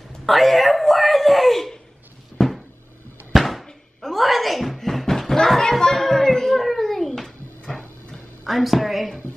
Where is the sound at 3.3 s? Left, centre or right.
Centre.